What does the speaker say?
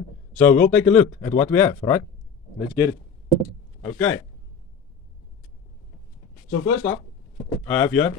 So we'll take a look at what we have, right? Let's get it. Okay. So first up, I have here